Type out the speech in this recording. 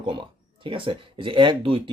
কমা, ঠিক আছে? এই যে 1 2 3।